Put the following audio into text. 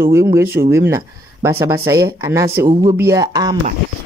Wei mu, wei so wei mu na basabasayɛ anaasɛ owuo biara amma.